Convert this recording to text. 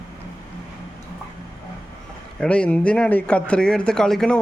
എടാ എന്തിനാണ് ഈ കത്രിക എടുത്ത് കളിക്കണ?